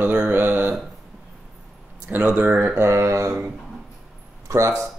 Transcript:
And other crafts.